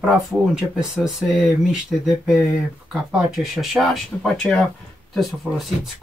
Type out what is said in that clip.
Praful începe să se miște de pe capace și așa, și după aceea puteți să o folosiți.